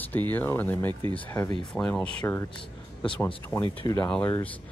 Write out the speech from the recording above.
Stio, and they make these heavy flannel shirts. This one's $22.